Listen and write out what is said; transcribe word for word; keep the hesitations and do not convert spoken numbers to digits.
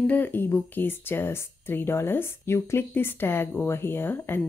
Kindle ebook is just three dollars. You click this tag over here and